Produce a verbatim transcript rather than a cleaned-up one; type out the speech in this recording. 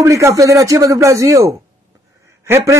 República Federativa do Brasil.